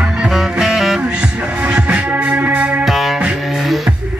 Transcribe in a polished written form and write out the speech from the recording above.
Oh, Georges.